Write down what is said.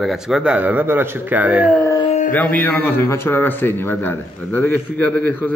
Ragazzi, guardate, andatelo a cercare. Abbiamo finito una cosa, vi faccio la rassegna, guardate. Guardate che figata, che cosa.